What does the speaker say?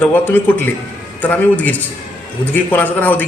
तर बुवा तुम्ही कुठले? तर आम्ही उदगीरचे. उदगीर कोणाचं? तर हा.